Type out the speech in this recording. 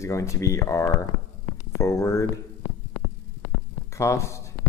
Is going to be our forward cost.